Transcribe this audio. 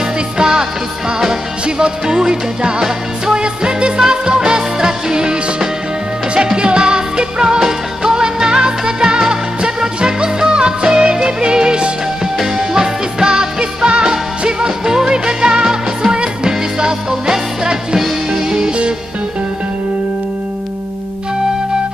Ty zpátky spal, život půjde dál, svoje sny ty s láskou nestratíš. Řeky lásky proud kolem nás jde dál, přebroď řeku snu a přijdi blíž. Mosty zpátky spal, život půjde dál, svoje sny ty s láskou nestratíš.